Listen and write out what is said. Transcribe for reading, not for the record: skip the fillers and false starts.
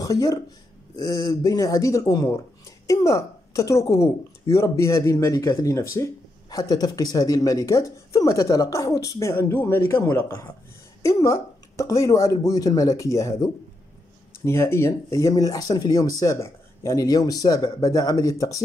تخير بين عديد الأمور، إما تتركه يربي هذه الملكات لنفسه حتى تفقس هذه الملكات ثم تتلقح وتصبح عنده ملكة ملقحة، إما تقضي له على البيوت الملكية هذو نهائيا. هي من الأحسن في اليوم السابع، يعني اليوم السابع بدأ عملية التقسيم.